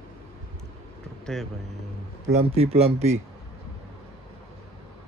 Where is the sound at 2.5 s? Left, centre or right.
Centre.